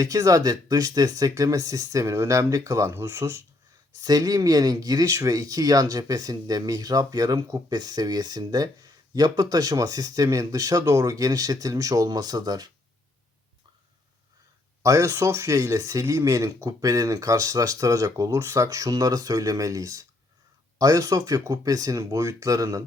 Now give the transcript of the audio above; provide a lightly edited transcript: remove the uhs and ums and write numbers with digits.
8 adet dış destekleme sistemini önemli kılan husus, Selimiye'nin giriş ve iki yan cephesinde mihrap yarım kubbesi seviyesinde yapı taşıma sisteminin dışa doğru genişletilmiş olmasıdır. Ayasofya ile Selimiye'nin kubbelerini karşılaştıracak olursak şunları söylemeliyiz. Ayasofya kubbesinin boyutlarının